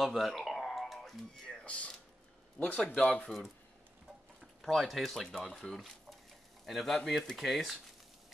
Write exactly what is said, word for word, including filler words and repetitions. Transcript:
Love that. Oh, yes. Looks like dog food. Probably tastes like dog food. And if that be the case,